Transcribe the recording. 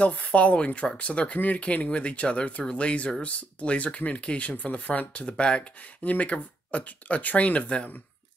Self-following trucks, so they're communicating with each other through lasers, laser communication from the front to the back, and you make a train of them.